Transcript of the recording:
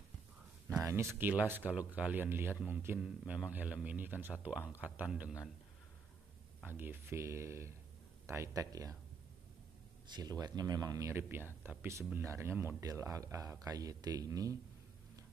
Nah, ini sekilas kalau kalian lihat mungkin memang helm ini kan satu angkatan dengan AGV Titec ya. Siluetnya memang mirip ya, tapi sebenarnya model KYT ini